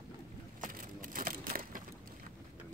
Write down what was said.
(no speech)